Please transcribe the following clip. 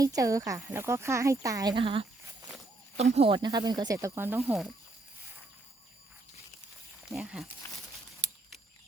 เจอค่ะ แล้วก็ฆ่าให้ตายนะคะ ต้องโหดนะคะ เป็นเกษตรกรต้องโหด เนี่ยค่ะ